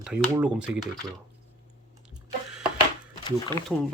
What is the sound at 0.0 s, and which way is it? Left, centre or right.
Speech, centre.